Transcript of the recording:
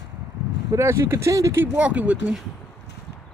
But as you continue to keep walking with me,